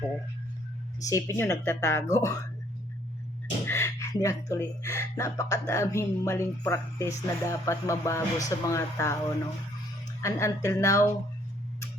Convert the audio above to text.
Isipin nyo, nagtatago. Hindi, actually, napakadaming maling practice na dapat mabago sa mga tao, no? And until now,